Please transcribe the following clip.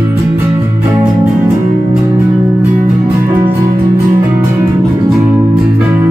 (no speech)